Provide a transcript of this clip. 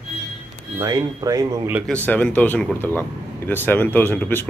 9 prime உங்களுக்கு 7000 கொடுத்துடலாம். இது 7000 ருபீஸ்.